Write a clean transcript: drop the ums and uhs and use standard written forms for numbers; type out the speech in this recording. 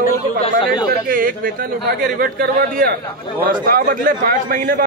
Permanent करके एक वेतन उठा के रिवर्ट करवा दिया, प्रस्ताव बदले 5 महीने बाद।